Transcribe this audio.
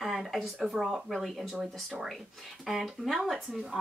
And I just overall really enjoyed the story. And now let's move